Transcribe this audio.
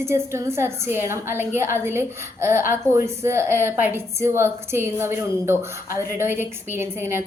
Just ഒന്ന് search ചെയ്യണം. അല്ലെങ്കിൽ അതിൽ ആ കോഴ്സ് പഠിച്ച് വർക്ക് ചെയ്യുന്നവരുണ്ടോ, അവരുടെ ഒരു എക്സ്പീരിയൻസ് എങ്ങനെയാണ്.